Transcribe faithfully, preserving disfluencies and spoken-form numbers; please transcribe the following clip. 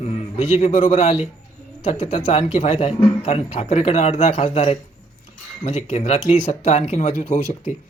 B J पीबरोबर आले तर ते त्याचा आणखी फायदा आहे, कारण ठाकरेकडे आठ दहा खासदार आहेत, म्हणजे केंद्रातली सत्ता आणखीन मजबूत होऊ शकते.